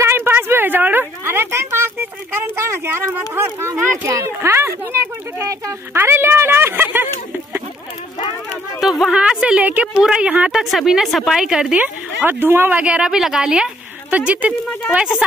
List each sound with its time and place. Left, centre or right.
0.0 s a sound: right
2.4 s speech: right
5.9 s speech: right
8.8 s speech: centre
9.1 s a woman's voice: right
9.6 s speech: right
9.9 s a woman's voice: centre
10.5 s a woman's voice: centre
11.7 s speech: right
12.3 s speech: right
12.7 s a woman's voice: right
13.1 s a woman's voice: centre
14.1 s speech: right